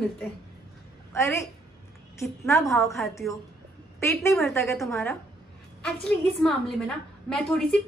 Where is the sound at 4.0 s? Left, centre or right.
Centre.